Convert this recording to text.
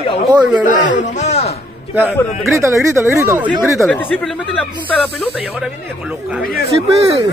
Oye, ¿verdad? Ya, grítale, grítale, grítale, grítale. Este siempre le mete la punta a la pelota y ahora viene con los cabellos. Sí, pe.